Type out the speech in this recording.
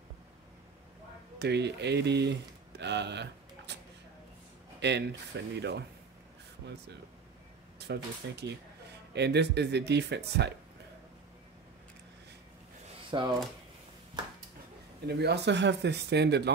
380 N for needle. What's it? Thank you. And this is the defense type. So, and then we also have the standard.